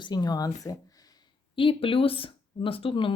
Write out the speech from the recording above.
Всі нюанси. І плюс в наступному.